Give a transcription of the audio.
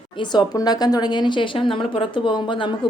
ഈ സോപ്പുണ്ടാക്കാൻ തുടങ്ങിയതിന് ശേഷം നമ്മൾ പുറത്ത് പോകുമ്പോൾ നമുക്ക്